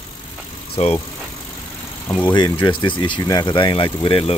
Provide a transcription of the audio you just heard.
So I'm gonna go ahead and address this issue now because I ain't like the way that looked.